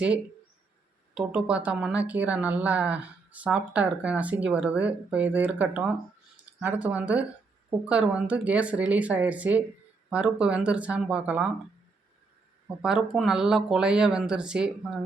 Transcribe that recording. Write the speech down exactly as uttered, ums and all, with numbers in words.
தொட்டு பார்த்தோம்னா கீரை நல்லா சாஃப்டாக இருக்குது, நசுங்கி வருது. இப்போ இது இருக்கட்டும். அடுத்து வந்து குக்கர் வந்து கேஸ் ரிலீஸ் ஆயிடுச்சு. பருப்பு வெந்துருச்சான்னு பார்க்கலாம். பருப்பும் நல்லா குழைய வெந்துருச்சு.